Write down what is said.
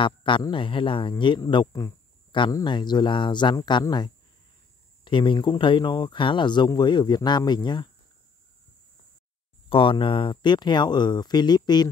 Cắn này hay là nhện độc cắn này, rồi là rắn cắn này, thì mình cũng thấy nó khá là giống với ở Việt Nam mình nhá. Còn tiếp theo ở Philippines.